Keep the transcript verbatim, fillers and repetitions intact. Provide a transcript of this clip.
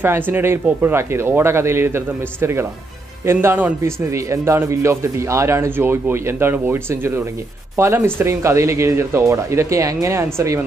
ഫാൻസിനിടയിൽ popular ആക്കിയത് ഓട കഥയിൽ എഴുതിയെടുത്ത മിസ്റ്ററികളാണ്. എന്താണ് വൺ പീസ് നിധി, എന്താണ് will of the D, ആരാണ് ജോയ് ബോയ്, എന്താണ് വോയിഡ് സെഞ്ചുറി തുടങ്ങി പല മിസ്റ്ററിയും കഥയിലേക്ക് എഴുതിയെടുത്ത ഓട ഇതൊക്കെ എങ്ങനെ ആൻസർ ചെയ്യുമെന്ന്.